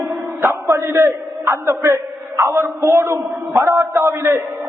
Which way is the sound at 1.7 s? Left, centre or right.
Right.